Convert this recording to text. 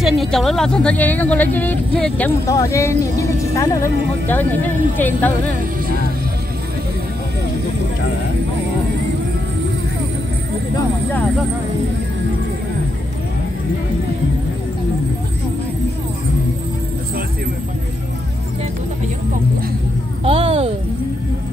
Niam caum lawv los txog ntawd ces zoo nkaus lawv cia li ceev mus tod ces niam cia li tsis xav nrog lawv mus haus cawv, niam cia li ntse ntawd na.